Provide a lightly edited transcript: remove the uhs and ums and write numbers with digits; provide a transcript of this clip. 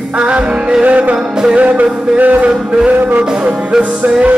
I'm never, never, never, never gonna be the same.